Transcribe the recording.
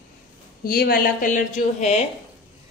ये वाला कलर जो है।